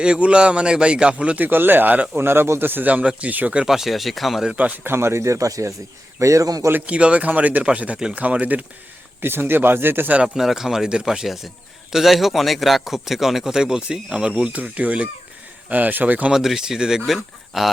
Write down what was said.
এগুলা মানে ভাই গাফলতি করলে, আর ওনারা বলতেছে যে আমরা কৃষকের পাশে আছি, খামারের পাশে, খামারিদের পাশে আছি। ভাই এরকম করলে কিভাবে খামারিদের পাশে থাকলেন? খামারিদের পিছন দিয়ে বাস যাইতেছে আর আপনারা খামারিদের পাশে আছেন। তো যাই হোক, অনেক রাগ ক্ষোভ থেকে অনেক কথাই বলছি, আমার ভুল ত্রুটি হইলে সবাই ক্ষমা দৃষ্টিতে দেখবেন। আর।